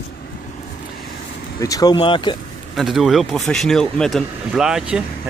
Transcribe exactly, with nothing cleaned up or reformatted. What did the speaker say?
Beetje schoonmaken. En dat doen we heel professioneel met een blaadje.